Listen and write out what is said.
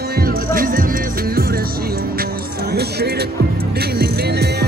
Please have mercy, know that she gon' mistreated demon, then they.